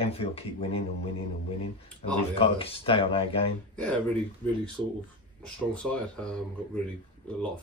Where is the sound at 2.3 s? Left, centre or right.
Centre.